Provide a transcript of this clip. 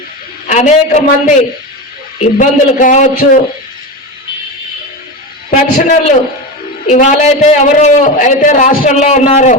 అనేక మంది ఇబ్బందులు కావచ్చు. పెన్షనర్లు ఇవాళ అయితే ఎవరు అయితే రాష్ట్రంలో ఉన్నారో.